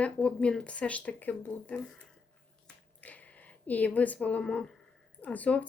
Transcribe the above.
Обмін все ж таки буде. І визволимо азовців.